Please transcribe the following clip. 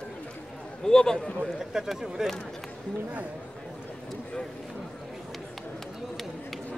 Ekta jaise de.